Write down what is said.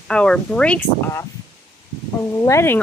our brakes off and letting